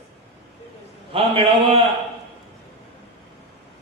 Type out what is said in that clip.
हा मेळावा.